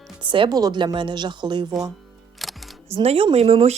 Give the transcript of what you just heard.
Це було для мене жахливо. Знайомий мимохідь.